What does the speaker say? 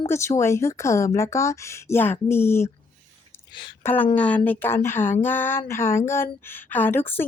กระชวยฮึกเหิม แล้วก็อยากมี พลังงานในการหางาน หาเงิน หาทุกสิ่ง